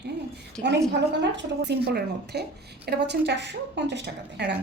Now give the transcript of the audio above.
হ্যাঁ, অনেক ভালো কালার, ছোট সিম্পলের মধ্যে। এটা পাচ্ছেন 450 টাকাতে।